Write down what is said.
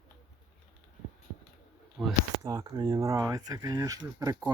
Ось так мені нравится, конечно, прикольно.